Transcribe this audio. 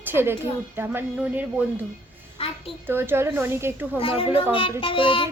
ছেলে কিউটটা, আমার ননির বন্ধু। তো চলো ননিকে একটু হোমওয়ার্কগুলো কমপ্লিট করে দিই।